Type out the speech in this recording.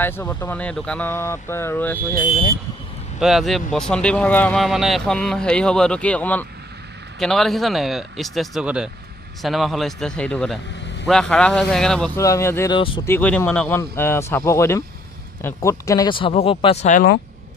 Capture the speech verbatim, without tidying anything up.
আহিছোঁ বৰ্তমান এই দোকানত ৰৈ আছোহি আহি পিনি। তো আজি বসন্তী ভাগৰ আমাৰ মানে এখন হেৰি হ'ব, এইটো কি অকণমান কেনেকুৱা দেখিছে নাই ষ্টেজটো গোটেই চিনেমা হলৰ ষ্টেজ হেৰিটো গোটেই পূৰা খাৰা হৈ আছে। সেইকাৰণে বস্তুটো আমি আজি এইটো চুটি কৰি দিম, মানে অকণমান চাপৰ কৰি দিম। ক'ত কেনেকৈ চাপৰ কৰিব পাৰে চাই লওঁ।